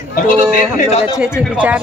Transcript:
तो हम लोग अच्छे अच्छे विचार।